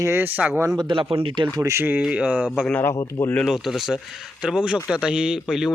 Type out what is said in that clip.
हे सागवानबद्दल आपण डिटेल थोडीशी बघणार आहोत, बोललेलो होतो तसं. तर बघू शकतो आता ही पहिली.